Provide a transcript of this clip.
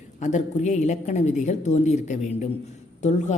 அதற்குரிய இலக்கண விதிகள் தோன்றியிருக்க வேண்டும்.